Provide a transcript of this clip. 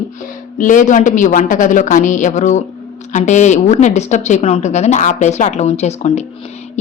లేదు అంటే మీ వంటగదిలో కానీ ఎవరు అంటే ఊరిని డిస్టర్బ్ చేయకుండా ఉంటుంది కదండి, ఆ ప్లేస్లో అట్లా ఉంచేసుకోండి.